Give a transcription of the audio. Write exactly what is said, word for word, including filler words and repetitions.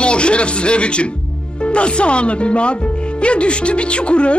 O şerefsiz herif için. Nasıl ağlamayayım abi? Ya düştü bir çukura.